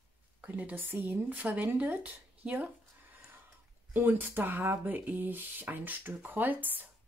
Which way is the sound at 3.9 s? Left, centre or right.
Right.